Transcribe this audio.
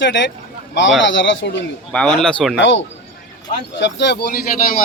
52,000ला सोडून देऊ. 52ला सोडणार. हो, शब्द आहे बोनीच्या टाइम.